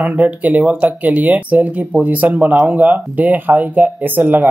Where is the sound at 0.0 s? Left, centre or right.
Right.